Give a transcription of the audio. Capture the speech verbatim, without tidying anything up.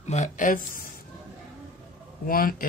My F one.